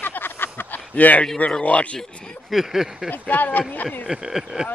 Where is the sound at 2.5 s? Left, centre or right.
Centre.